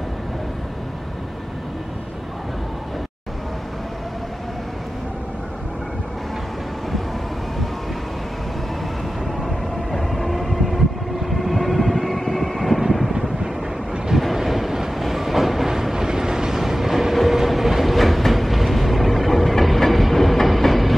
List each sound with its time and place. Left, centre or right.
9.4 s train: centre
11.2 s vehicle: centre
14.1 s vehicle: centre
15.0 s train: centre